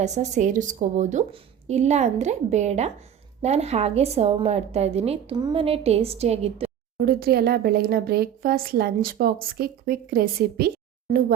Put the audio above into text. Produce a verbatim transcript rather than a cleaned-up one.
ರಸ ಸೇರಿಸ್ಕೋಬೋದು, ಇಲ್ಲ ಅಂದರೆ ಬೇಡ. ನಾನು ಹಾಗೆ ಸರ್ವ್ ಮಾಡ್ತಾಯಿದ್ದೀನಿ. ತುಂಬಾ ಟೇಸ್ಟಿಯಾಗಿತ್ತು. ನೋಡಿದ್ರಿ ಅಲ್ಲ, ಬೆಳಗಿನ ಬ್ರೇಕ್ಫಾಸ್ಟ್ ಲಂಚ್ ಬಾಕ್ಸ್ಗೆ ಕ್ವಿಕ್ ರೆಸಿಪಿ. ನಾನು.